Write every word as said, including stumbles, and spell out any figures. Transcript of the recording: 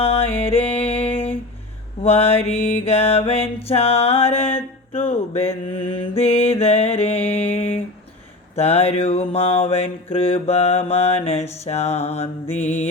വരികവൻ ചാരത്തു ബന്ധിതരേ, തരുമവൻ കൃപ മനഃശാന്തിയായി.